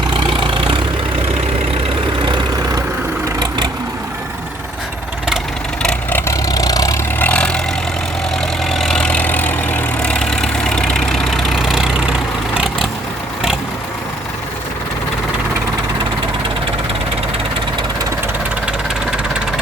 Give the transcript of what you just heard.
(no speech)